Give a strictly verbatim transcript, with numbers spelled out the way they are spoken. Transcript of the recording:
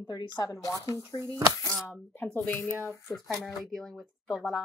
thirty-seven Walking Treaty. Um, Pennsylvania was primarily dealing with the Lenape.